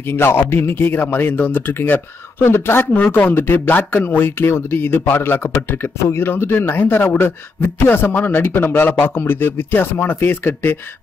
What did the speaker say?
இருக்கீங்களா அப்படின்னு கேட்குற மாதிரி இந்த வந்துட்டு இருக்குங்க. ஸோ இந்த ட்ராக் முழுக்க வந்துட்டு பிளாக் அண்ட் ஒயிட்லேயே வந்துட்டு இது பாடலாக்கப்பட்டிருக்கு. ஸோ இதில் வந்துட்டு நயன்தாராவோட வித்தியாசமான நடிப்பை நம்மளால பார்க்க முடியுது. வித்தியாசமான ஃபேஸ் கட்டு,